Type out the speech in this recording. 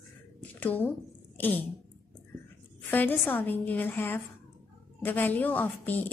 2a. Further solving, we will have the value of b.